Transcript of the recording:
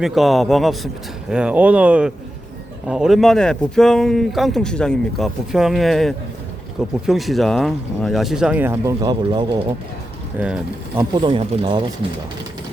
안녕하십니까. 반갑습니다. 예, 오늘 오랜만에 부평 깡통시장입니까? 부평의 그 부평시장 야시장에 한번 가보려고, 예, 남포동에 한번 나와봤습니다.